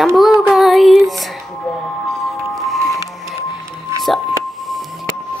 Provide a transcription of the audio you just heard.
Down below, guys. So.